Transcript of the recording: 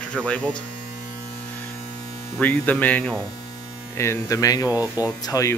Are labeled. Read the manual, and the manual will tell you.